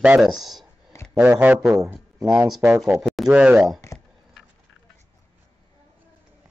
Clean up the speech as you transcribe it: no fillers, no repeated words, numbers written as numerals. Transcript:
Bettis. Another Harper, non-sparkle. Pedroia.